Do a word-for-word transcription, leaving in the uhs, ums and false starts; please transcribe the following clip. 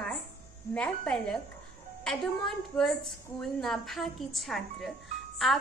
मैं पलक, एडोमोंट world school Nabha की छात्र। आप।